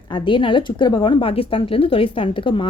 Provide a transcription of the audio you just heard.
அதே நாள் சுக்கிர பகவானும் பாகிஸ்தானத்துலேருந்து தொழில்ஸ்தானத்துக்கு.